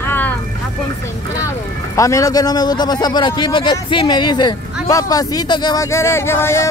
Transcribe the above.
A concentrado. A mí lo que no me gusta pasar por aquí porque sí me dicen, papacito, que va a querer, que va a llevar.